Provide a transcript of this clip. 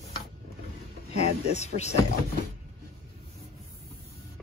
Had this for sale.